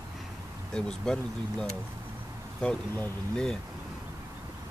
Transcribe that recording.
It was brotherly love. Felt the love in there.